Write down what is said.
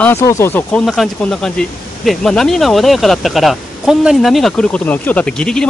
あ、そうそうそう、こんな感じ、こんな感じ。で、まあ、波が穏やかだったから、こんなに波が来ることもなく、今日だってギリギリ。